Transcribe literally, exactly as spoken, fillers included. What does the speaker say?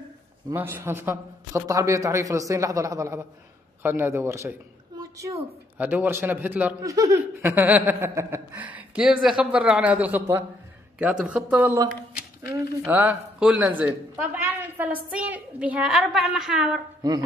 ما شاء الله، خطة حربية تحرير فلسطين. لحظة لحظة لحظة، خلنا أدور شيء. ما تشوف. أدور شنب هتلر. كيف زي خبرنا عن هذه الخطة؟ كاتب خطة والله. ها قولنا زين. طبعا فلسطين بها أربع محاور.